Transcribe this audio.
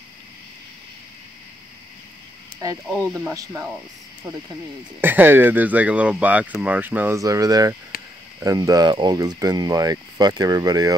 I had all the marshmallows for the community. Yeah, there's like a little box of marshmallows over there, and Olga's been like, fuck everybody.